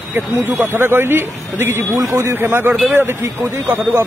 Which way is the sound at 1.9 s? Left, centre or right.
Right.